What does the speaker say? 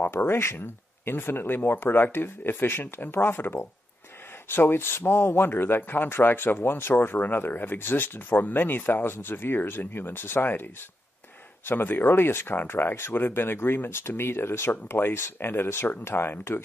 Cooperation infinitely more productive, efficient, and profitable. So it's small wonder that contracts of one sort or another have existed for many thousands of years in human societies. Some of the earliest contracts would have been agreements to meet at a certain place and at a certain time to